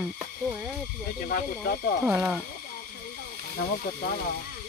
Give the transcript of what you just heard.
Tuag los.